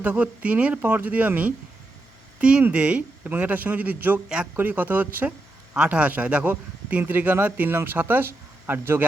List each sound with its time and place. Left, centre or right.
0.0 s speech: centre